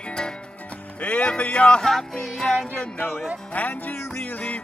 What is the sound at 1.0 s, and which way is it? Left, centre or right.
Speech, left.